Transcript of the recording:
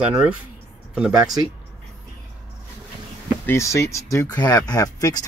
Sunroof from the back seat. These seats do have fixed